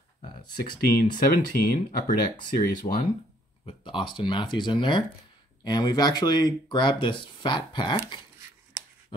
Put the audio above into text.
16-17 Upper Deck Series 1 with the Auston Matthews in there. And we've actually grabbed this fat pack.